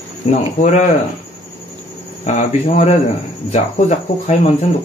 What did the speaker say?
Nang·kora bisongara jako jako kae manchan.